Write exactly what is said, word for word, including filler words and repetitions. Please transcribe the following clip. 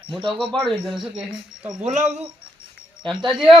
હું ટોકો પાડું એક જણ, શું કે છે? તો બોલાવજો. એમતાજી.